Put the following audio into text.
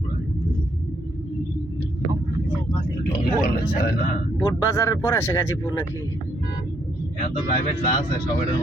Board বাজারের পর আসে গাজীপুর নাকি? এখন তো প্রাইভেট যা আছে সব।